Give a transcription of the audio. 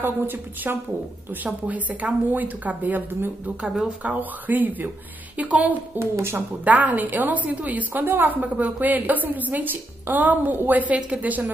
Com algum tipo de shampoo, do shampoo ressecar muito o cabelo, do cabelo ficar horrível. E com o shampoo Darling, eu não sinto isso. Quando eu lavo meu cabelo com ele, eu simplesmente amo o efeito que ele deixa no meu